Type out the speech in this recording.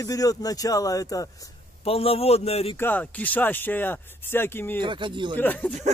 Берет начало эта полноводная река, кишащая всякими крокодилами.